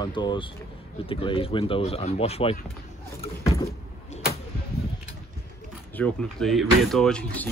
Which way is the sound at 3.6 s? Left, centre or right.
Left.